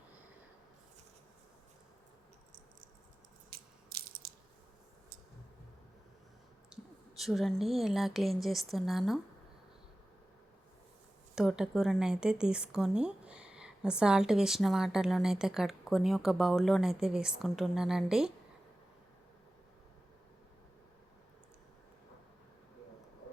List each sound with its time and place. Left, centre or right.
3.5 s ratchet: right
6.7 s a sound: centre
7.2 s a woman's voice: centre
11.3 s a woman's voice: centre